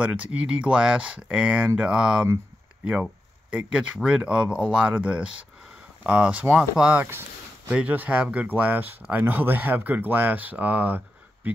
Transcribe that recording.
But it's ED glass, and you know, it gets rid of a lot of this. Swampfox, they just have good glass. I know they have good glass.